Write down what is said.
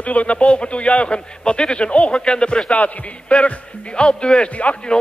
Natuurlijk naar boven toe juichen, want dit is een ongekende prestatie. Die berg, die Alpe d'Huez, die 1800.